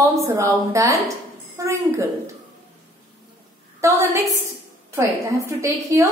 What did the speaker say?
Round and wrinkled. Now the next trait I have to take here.